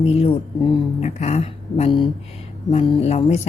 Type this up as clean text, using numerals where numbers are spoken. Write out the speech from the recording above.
มีหลุดนะคะ มันเราไม่ส